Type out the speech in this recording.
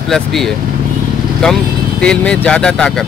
Plus भी है। कम तेल में ज़्यादा ताकत।